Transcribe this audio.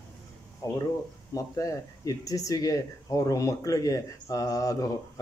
ಅವರು ಮತ್ತು ಇತ್ತೀಚೆಗೆ ಅವರು ಮಕ್ಕಳಿಗೆ ಅದು.